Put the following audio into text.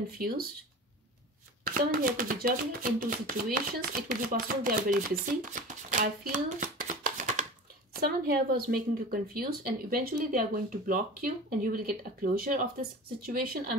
Confused. Someone here could be juggling into situations. It could be possible they are very busy. I feel someone here was making you confused, and eventually they are going to block you and you will get a closure of this situation. I'm